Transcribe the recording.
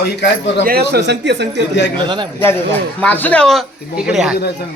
ही काय संगती संगती. द्या, द्या, द्या. मागचं द्यावं इकडे या.